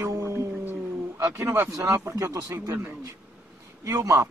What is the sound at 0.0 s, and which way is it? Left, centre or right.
Music, right.